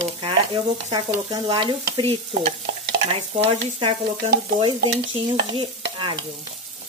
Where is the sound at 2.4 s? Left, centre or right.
Right.